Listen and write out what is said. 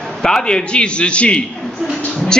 打点计时器。